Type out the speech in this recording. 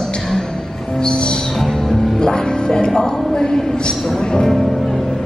Sometimes life ain't always the way.